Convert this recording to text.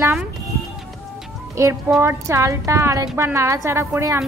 এরপর চালটা আরেকবার নাড়াচাড়া করে আমি।